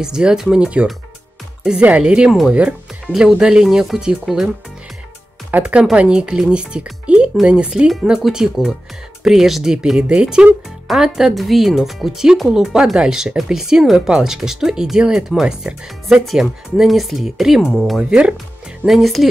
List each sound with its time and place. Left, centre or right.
0.0 s speech: centre
3.1 s speech: centre
3.6 s speech: centre
5.5 s speech: right; by 19.2 s centre